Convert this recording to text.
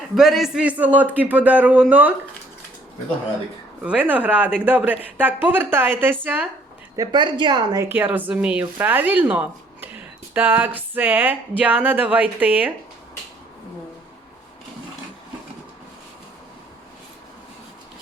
Бери свій солодкий подарунок. Виноградик. Виноградик, добре. Так, повертайтеся. Тепер Діана, як я розумію, правильно? Так, все. Діана, давай ти.